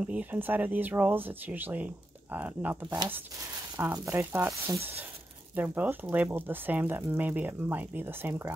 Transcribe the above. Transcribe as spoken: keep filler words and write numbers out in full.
Beef inside of these rolls. It's usually uh, not the best, um, but I thought since they're both labeled the same that maybe it might be the same ground.